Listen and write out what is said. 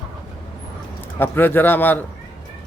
আপনারা যারা আমার